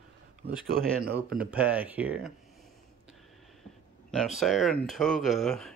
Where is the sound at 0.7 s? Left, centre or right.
Right.